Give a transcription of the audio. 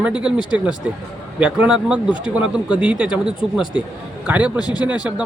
Grammatical mistake नसते. व्याकरणात्मक दृष्टिकोनातून कधीही त्याच्यामध्ये चूक नसते. कार्यप्रशिक्षण या शब्दा.